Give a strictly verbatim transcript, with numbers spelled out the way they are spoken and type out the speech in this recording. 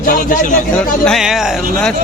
হ্যাঁ।